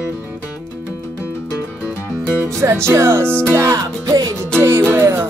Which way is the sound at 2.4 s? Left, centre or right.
Right.